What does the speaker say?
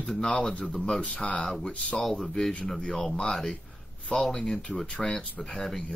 The knowledge of the Most High, which saw the vision of the Almighty, falling into a trance, but having